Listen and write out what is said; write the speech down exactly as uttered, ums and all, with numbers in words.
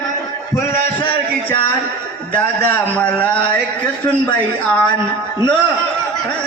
फुलासारखी छान, दादा मला एक सुनबाई आण न.